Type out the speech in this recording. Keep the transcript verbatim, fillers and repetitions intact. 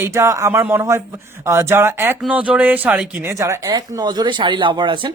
এটা আমার মনে হয় আহ, যারা এক নজরে শাড়ি কিনে, যারা এক নজরে শাড়ি লাভার আছেন।